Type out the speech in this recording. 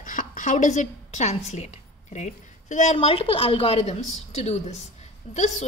How does it translate, right? So there are multiple algorithms to do this. This